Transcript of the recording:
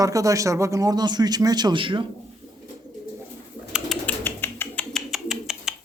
Arkadaşlar bakın oradan su içmeye çalışıyor.